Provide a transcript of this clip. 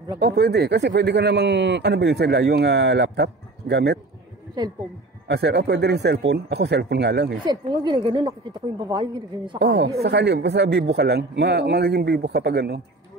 Oh, pwede. Kasi pwede ka namang, ano ba yun sila? Yung laptop? Gamit? Cellphone. Ah, pwede rin cellphone. Ako cellphone nga lang eh. Cellphone nga ginaganon, nakikita ko yung babae, ginaganon sa kalye. Oh, sa kalye. Basta bibo ka lang. Magiging bibo ka pag ano.